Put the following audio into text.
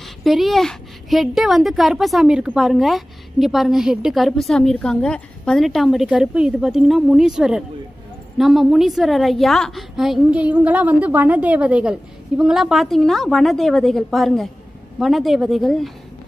பெரிய ஹெட்டு வந்து கருப்பசாமி இருக்கு பாருங்க. இங்கே பாருங்க, ஹெட்டு கருப்பசாமி இருக்காங்க. 18ஆம் படி கருப்பு. இது பார்த்தீங்கன்னா முனீஸ்வரர், நம்ம முனீஸ்வரர் ஐயா. இங்கே இவங்கெல்லாம் வந்து வனதேவதைகள். இவங்கெல்லாம் பார்த்தீங்கன்னா வனதேவதைகள் பாருங்க, வனதேவதைகள்.